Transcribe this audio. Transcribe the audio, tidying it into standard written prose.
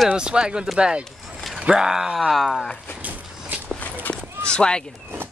Swagging with the bag. Rah! Swagging.